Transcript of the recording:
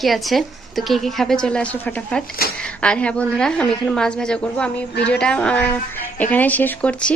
কি আছে, তো কে কে খাবে চলে আসো ফটাফট। আর হ্যাঁ বন্ধুরা, আমি এখানে মাছ ভাজা করব। আমি ভিডিওটা এখানে শেষ করছি।